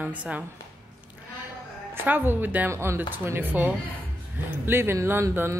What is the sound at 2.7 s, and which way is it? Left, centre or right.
Speech, right.